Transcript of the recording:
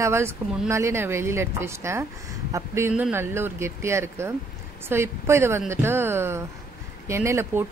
ஹவர்ஸ்க்கு முன்னாலே நான் வெளியில் எடுத்து வச்சிட்டேன். அப்படி இருந்தும் நல்ல ஒரு கெட்டியாக இருக்குது. ஸோ இப்போ இதை வந்துட்டு எண்ணெயில் போட்டு.